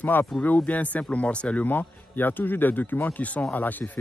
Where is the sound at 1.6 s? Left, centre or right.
Left.